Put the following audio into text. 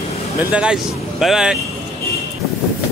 मिलते हैं guys, bye bye.